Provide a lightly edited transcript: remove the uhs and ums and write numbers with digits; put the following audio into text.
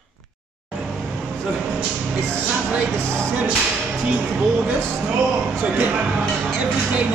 So it's Saturday the 17th of August. So get every day.